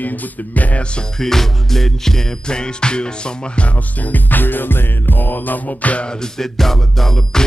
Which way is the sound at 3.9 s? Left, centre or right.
Left.